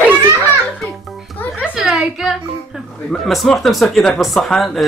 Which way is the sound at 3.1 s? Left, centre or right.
Centre.